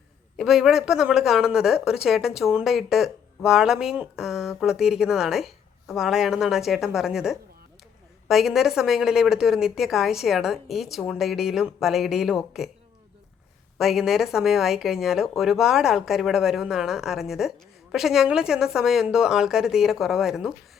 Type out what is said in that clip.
ഇപ്പോൾ ഇവിടെ നമ്മൾ കാണുന്നത് ഒരു ചേട്ടൻ ചൂണ്ടയിട്ട് വാളമീൻ കൊളുത്തിയിരിക്കുന്നതാണേ. വാളയാണെന്നാണ് ആ ചേട്ടൻ പറഞ്ഞത്. വൈകുന്നേര സമയങ്ങളിൽ ഇവിടുത്തെ ഒരു നിത്യ കാഴ്ചയാണ് ഈ ചൂണ്ടയിടിയിലും വലയിടിയിലും ഒക്കെ. വൈകുന്നേര സമയമായി കഴിഞ്ഞാൽ ഒരുപാട് ആൾക്കാർ ഇവിടെ വരുമെന്നാണ് അറിഞ്ഞത്. പക്ഷെ ഞങ്ങൾ ചെന്ന സമയം എന്തോ ആൾക്കാർ തീരെ കുറവായിരുന്നു.